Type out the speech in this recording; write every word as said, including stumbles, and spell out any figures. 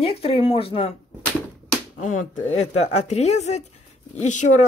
Некоторые можно вот это отрезать. Еще раз.